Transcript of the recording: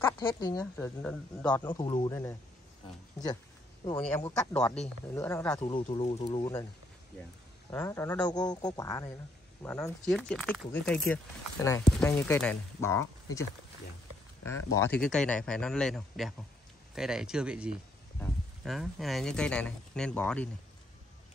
Cắt hết đi nhá, rồi đọt nó thù lù đây này. Thấy chưa? Ví dụ như em có cắt đọt đi, rồi nữa nó ra thù lù thù lù thù lù này. Đó, rồi nó đâu có quả này nó mà nó chiếm diện tích của cái cây kia. Cái này, ngay như cây này, này bỏ, thấy chưa? Đó, bỏ thì cái cây này phải nó lên không? Đẹp không? Cây này chưa bị gì. Đó, cái này như cây này này nên bỏ đi này.